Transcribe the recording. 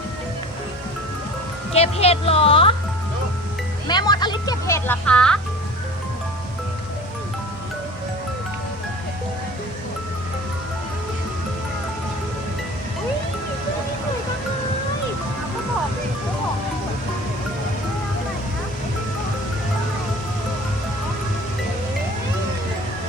เก็บเห็ดเหรอ แม่มดอลิสเก็บเห็ดเหรอคะ อุ๊ยสวยจังเลยก็บอก